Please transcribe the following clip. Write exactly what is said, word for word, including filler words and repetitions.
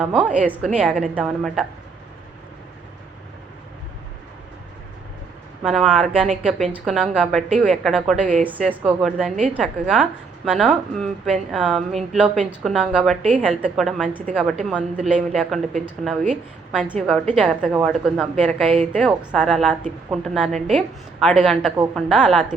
వేసుకుని ఏగనిద్దాం అనమాట. మనం ఆర్గానిక్గా పెంచుకున్నాం కాబట్టి ఎక్కడ కూడా వేస్ట్ చేసుకోకూడదండి. చక్కగా మనం పె ఇంట్లో పెంచుకున్నాం కాబట్టి హెల్త్కి కూడా మంచిది కాబట్టి మందులు ఏమి లేకుండా పెంచుకున్నవి మంచివి కాబట్టి జాగ్రత్తగా వాడుకుందాం. బీరకాయ అయితే ఒకసారి అలా తిప్పుకుంటున్నానండి, అడుగంటకోకుండా అలా.